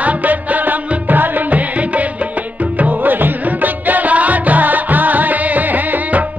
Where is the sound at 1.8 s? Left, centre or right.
Right.